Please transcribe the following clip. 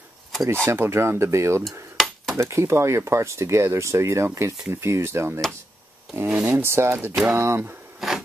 Pretty simple drum to build, but keep all your parts together so you don't get confused on this. And inside the drum,